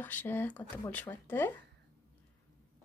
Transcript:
Yaxshi katta bo'lishyapti.